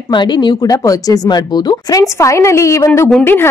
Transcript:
ಮಾಡಿ ನೀವು ಕೂಡ ಪರ್ಚೇಸ್ ಮಾಡಬಹುದು. ಫ್ರೆಂಡ್ಸ್, ಫೈನಲಿ ಈ ಒಂದು ಗುಂಡಿನ.